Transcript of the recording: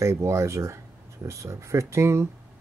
Stabilizer. Just 15.